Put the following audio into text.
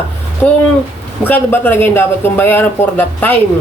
Kung magkano ba talaga yung dapat kung bayaran for that time.